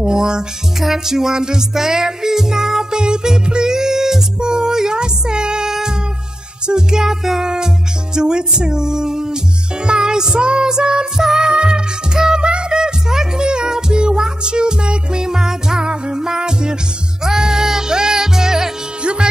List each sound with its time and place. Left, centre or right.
0.0 s music: right
0.7 s music: centre
3.0 s music: right
15.2 s music: centre